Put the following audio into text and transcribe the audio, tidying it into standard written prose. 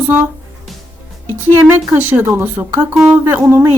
2 yemek kaşığı dolusu kakao ve unumu.